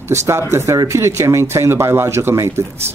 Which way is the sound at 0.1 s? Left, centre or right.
Right.